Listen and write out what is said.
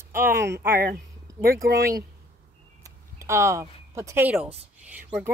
We're growing potatoes. We're